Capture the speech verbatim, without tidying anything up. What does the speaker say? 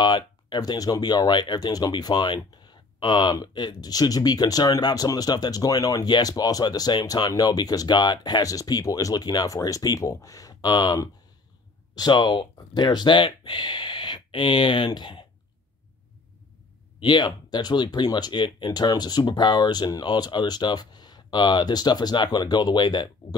Everything's gonna be all right. Everything's gonna be fine. Um, it, should you be concerned about some of the stuff that's going on? Yes, but also at the same time, no, because God has his people, is looking out for his people. Um, so there's that. And yeah, that's really pretty much it in terms of superpowers and all this other stuff. Uh, this stuff is not gonna go the way that